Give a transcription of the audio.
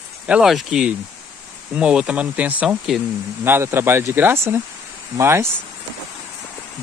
É lógico que uma ou outra manutenção, porque nada trabalha de graça, né? Mas